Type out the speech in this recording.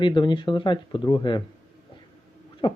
Давніше лежать, по-друге, хоча, в